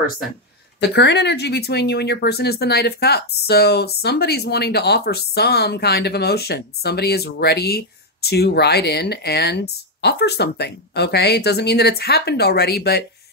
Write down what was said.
Person. The current energy between you and your person is the Knight of Cups. So somebody's wanting to offer some kind of emotion. Somebody is ready to ride in and offer something. Okay. It doesn't mean that it's happened already, but